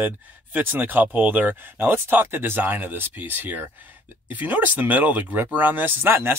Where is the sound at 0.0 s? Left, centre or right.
Right.